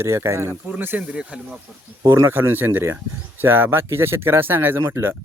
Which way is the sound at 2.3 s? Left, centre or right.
Right.